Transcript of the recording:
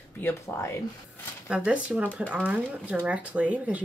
be applied. Now this you want to put on directly because you